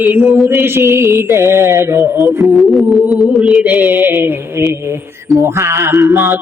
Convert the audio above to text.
মুর্শিদের ফুল রে মুহাম্মদ।